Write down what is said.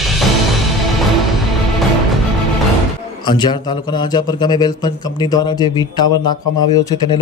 અંજાર તાલુકાના અજાપર ગામે વેલ્સપન કંપની દ્વારા જે વીજ ટાવર નાખવામાં આવ્યો છે તેને